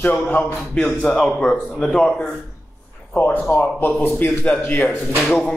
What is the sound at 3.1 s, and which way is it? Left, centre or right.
A man's voice, left.